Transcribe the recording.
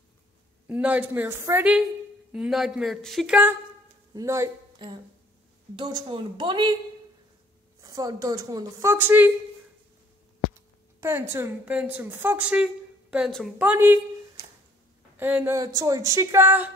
Nightmare Freddy, Nightmare Chica, Doodgewone Bonnie, Doodgewone Foxy, Phantom Foxy, Phantom Bonnie en Toy Chica.